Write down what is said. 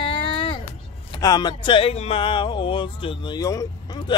I'ma take my horse to the old.